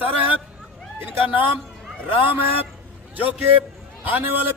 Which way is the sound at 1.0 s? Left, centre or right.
Right.